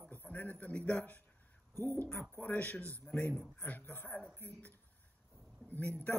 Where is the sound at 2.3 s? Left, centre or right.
Left.